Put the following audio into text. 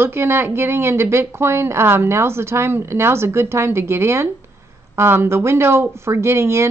Looking at getting into Bitcoin, now's the time. Now's a good time to get in. The window for getting in